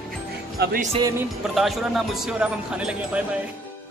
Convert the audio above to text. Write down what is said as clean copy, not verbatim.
अभी इससे नहीं बर्दाश्त हो रहा ना मुझसे, और अब हम खाने लगे हैं। Bye bye.